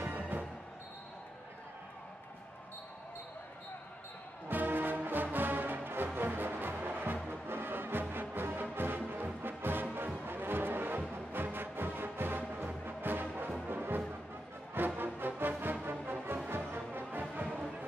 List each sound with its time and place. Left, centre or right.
0.0 s music: right
4.5 s music: right
17.2 s music: right